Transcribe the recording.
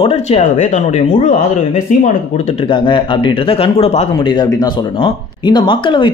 தொடர்ச்சியாகவே தன்னுடைய முழு ஆதரவுமே சீமானுக்கு கொடுத்துட்டு இருக்காங்க அப்படின்றத கண்கூட பார்க்க முடியுது அப்படின்னு தான் சொல்லணும். இந்த மக்களவை